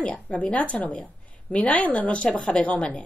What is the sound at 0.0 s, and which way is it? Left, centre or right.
A woman's voice, left.